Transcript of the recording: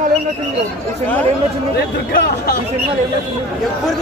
ఏం నచ్చింది? ఈ సినిమాలో ఏం నచ్చింది? ఈ సినిమాలో ఏం నచ్చింది?